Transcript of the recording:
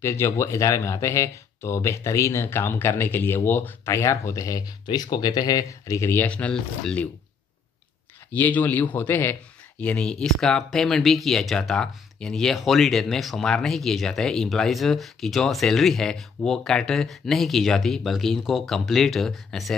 फिर जब वो इदारे में आते हैं तो बेहतरीन काम करने के लिए वो तैयार होते हैं। तो इसको कहते हैं रिक्रिएशनल लीव। ये जो लीव होते हैं, यानी इसका पेमेंट भी किया जाता, यानी ये हॉलीडेज में शुमार नहीं किए जाते। एम्प्लॉयज़ की जो सैलरी है वो कट नहीं की जाती, बल्कि इनको कंप्लीट।